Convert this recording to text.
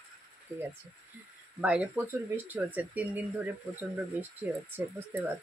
ঠিক আছে। বাইরে প্রচুর বৃষ্টি হচ্ছে, 3 দিন ধরে প্রচণ্ড বৃষ্টি হচ্ছে, বুঝতে পারছি।